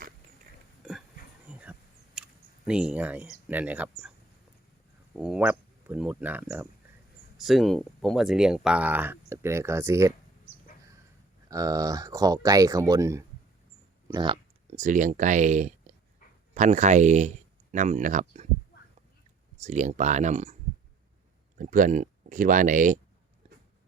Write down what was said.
นี่ครับ นี่ไงนั่นนะครับ แวบเพิ่นมุดน้ำนะครับ ซึ่งผมว่าสิเลี้ยงปลาแต่ก็สิเฮ็ด คอกไก่ข้างบน นะครับสิเลี้ยงไก่ พันไข่ น้ำนะครับ สิเลี้ยงปลาน้ำ เพื่อนๆคิดว่าไหน